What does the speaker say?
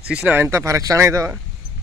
చూసినా ఎంత పరేషాన్ అవుతావా?